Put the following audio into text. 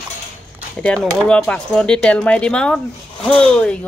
এতিয়া নহৰু আৰু পাঁচফোৰণ দি তেল মাৰি দিম আৰু হৈ গ'ল।